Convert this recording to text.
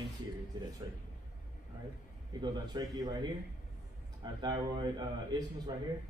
Anterior to that trachea. All right, here goes our trachea right here. Our thyroid isthmus right here.